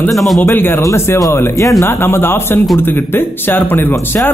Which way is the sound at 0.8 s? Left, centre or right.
Left.